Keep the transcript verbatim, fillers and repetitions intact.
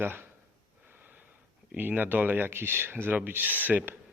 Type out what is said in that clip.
I na dole jakiś zrobić syp.